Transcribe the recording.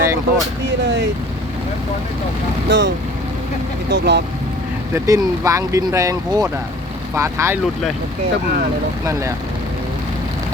รงโพด ที่เลย เนอะ ไม่ตกหรอก แต่ติ้นวางดินแรงโพดอ่ะฝาท้ายหลุดเลย โอเค ตึ้ม เลยเนอะ นั่นแหละ